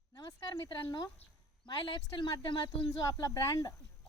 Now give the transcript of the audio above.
नमस्कार मित्रांनो, माय लाईफस्टाईल माध्यमातून जो आपला ब्रँड.